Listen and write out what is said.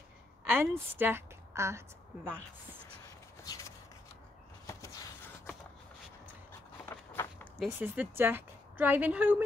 Unstuck at Last. This is the duck driving home.